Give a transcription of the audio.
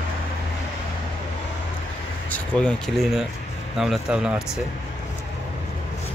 Chiqib qolgan kleyni namlatta bilan artsak.